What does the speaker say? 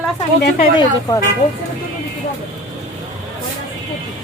আমি দেখাই দিই, এই যে কয়লা। হোলসেলের জন্য নিতে পারবেন। কয়লা আছে প্রচুর।